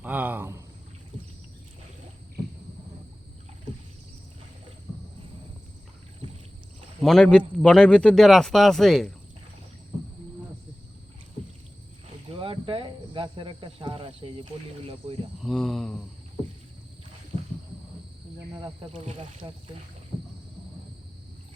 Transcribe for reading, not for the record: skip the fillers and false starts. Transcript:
হ্যাঁ। বনের ভিতর দিয়ে রাস্তা আছে। জোয়ারটায় গাছের একটা সার আসে, এই যে পলিগুলো পইরা। হুম। এই জন্য রাস্তা করবো, গাছ কাটছে।